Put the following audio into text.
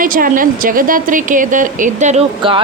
Channel Jagadhatri Kedar ఇద్దరు.